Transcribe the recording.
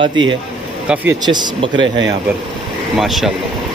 आती है। काफ़ी अच्छे बकरे हैं यहाँ पर माशाल्लाह।